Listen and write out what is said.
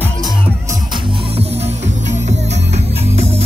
(no speech)